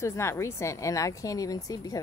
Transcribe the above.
Was not recent, and I can't even see because